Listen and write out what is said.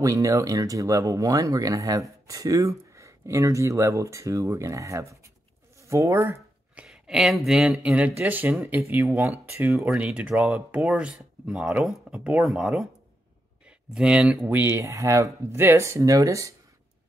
We know energy level 1, we're going to have 2. Energy level 2, we're going to have 4. And then in addition, if you want to or need to draw a Bohr's model, a Bohr model, then we have this. Notice